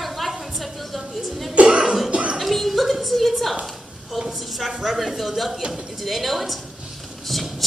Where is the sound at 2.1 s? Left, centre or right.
Right.